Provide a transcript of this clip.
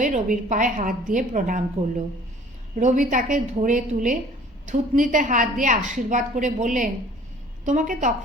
রবির পায়ে হাত দিয়ে প্রণাম করল। রবি তাকে ধরে তুলে থুতনিতে হাত দিয়ে আশীর্বাদ করে বললেন, তোমাকে তখন।